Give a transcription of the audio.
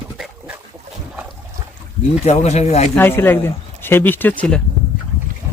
বিভূতি আমাকে সঙ্গে আইছিল একদিন, সেই বৃষ্টি হচ্ছিল।